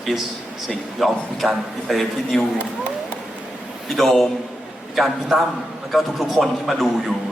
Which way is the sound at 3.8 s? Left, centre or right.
Centre.